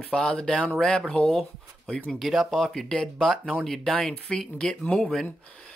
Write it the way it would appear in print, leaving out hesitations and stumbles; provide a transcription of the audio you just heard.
Farther down the rabbit hole, or you can get up off your dead butt and onto your dying feet and get moving.